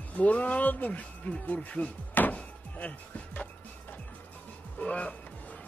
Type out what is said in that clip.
Burnuna dur kurşun.